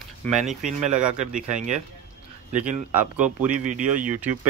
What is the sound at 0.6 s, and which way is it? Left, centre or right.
Speech, right.